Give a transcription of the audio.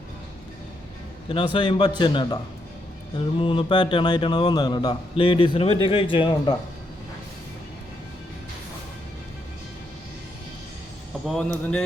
പിന്നെ സെയിം പച്ച തന്നെ കേട്ടോ. ഒരു 3 പാറ്റേൺ ആയിട്ടാണ് അത് വന്നത് കേട്ടോ. ലേഡീസിന് പറ്റിയ കഴിച്ചാണ് കേട്ടോ. അപ്പോൾ ഇന്നത്തെ.